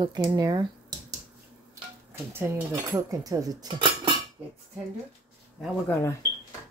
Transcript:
Cook in there. Continue to cook until it gets tender. Now we're going to